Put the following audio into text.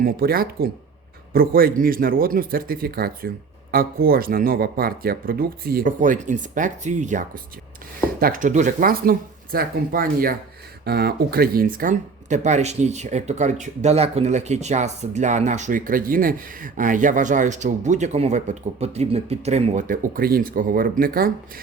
Порядку проходять міжнародну сертифікацію, а кожна нова партія продукції проходить інспекцію якості. Так що дуже класно, це компанія українська. Теперішній, як то кажуть, далеко не легкий час для нашої країни. Я вважаю, що в будь-якому випадку потрібно підтримувати українського виробника.